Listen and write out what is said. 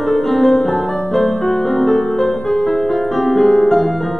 (no speech)